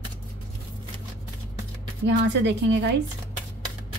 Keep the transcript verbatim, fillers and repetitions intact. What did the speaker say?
यहाँ से देखेंगे गाइस।